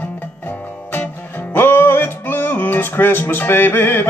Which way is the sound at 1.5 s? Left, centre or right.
Left.